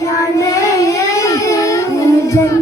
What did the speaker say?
ആണ്.